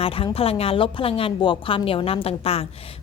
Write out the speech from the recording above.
ทั้งพลังงานลบพลังงานบวกความเหนี่ยวนำต่างๆ